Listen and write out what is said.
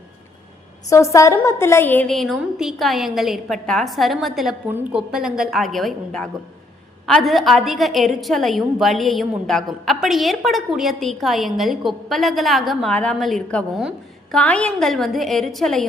So சருமத்தில் ஏதேனும் தீக்காயங்கள் ஏற்பட்டால் சருமத்தில் புண், கொப்பளங்கள் ஆகியவை உண்டாகும். அது அதிக எரிச்சலையும் வலியையும் உண்டாகும். அப்படி ஏற்படக்கூடிய தீக்காயங்கள் கொப்பளங்களாக மாறாமல் இருக்கவும், காயங்கள் எரிச்சலையும்